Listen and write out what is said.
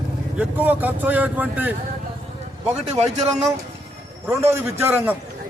ఎక్కువ ఖర్చు అయ్యేటువంటి ఒకటి వైద్య రంగం, రెండోది విద్యారంగం.